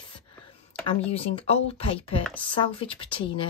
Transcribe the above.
I'm using old paper, salvage patina.